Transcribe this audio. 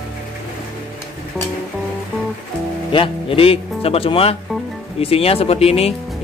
Ya, jadi sahabat semua, isinya seperti ini.